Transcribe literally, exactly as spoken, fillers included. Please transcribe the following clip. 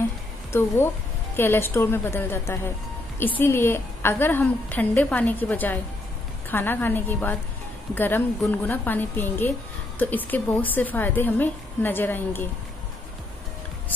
तो वो कोलेस्ट्रॉल में बदल जाता है। इसीलिए अगर हम ठंडे पानी के बजाय खाना खाने के बाद गर्म गुनगुना पानी पियेंगे तो इसके बहुत से फायदे हमें नजर आएंगे।